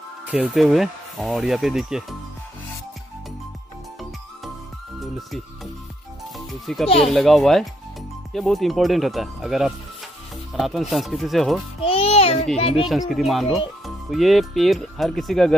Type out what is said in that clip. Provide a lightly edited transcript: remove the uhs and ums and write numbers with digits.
खेलते हुए। और यहाँ पे देखिए तुलसी का पेड़ लगा हुआ है। ये बहुत इंपॉर्टेंट होता है। अगर आप सनातन संस्कृति से हो, यानी कि हिंदू संस्कृति मान लो, तो ये पेड़ हर किसी का घर।